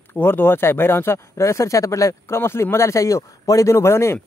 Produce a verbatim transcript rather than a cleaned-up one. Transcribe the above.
ओहोर दोहोर चाहिँ भइरहन्छ। र यसरी चाहिँ तपाईँलाई क्रमशः मजाले चाहिँ यो पढिदिनु भयो भने।